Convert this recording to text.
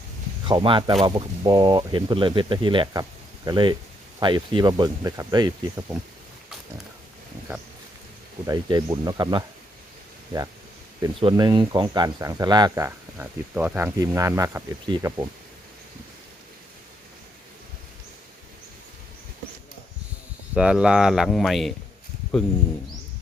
เข้ามาแต่ว่าบ่เห็นเพิ่นเริ่มเฮ็ดแต่ที่แรกครับ ก็เลยพา FC มาเบิ่งนะครับเด้อ FC ครับผม ครับ ผู้ใดใจบุญเนาะครับเนาะ อยากเป็นส่วนหนึ่งของการสร้างศาลากะติดต่อทางทีมงานมาครับ FC ครับผม ศาลาหลังใหม่เพิ่ง